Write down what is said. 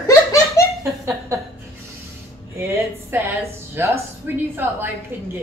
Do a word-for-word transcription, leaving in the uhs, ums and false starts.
It says, just when you thought life couldn't get